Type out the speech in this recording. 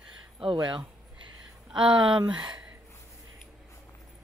Oh well.